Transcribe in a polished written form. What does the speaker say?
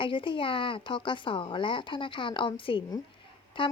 อยุธยา ธ.ก.ส. และธนาคารออมสิน ทำ